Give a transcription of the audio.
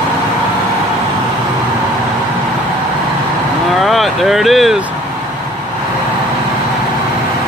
All right, there it is.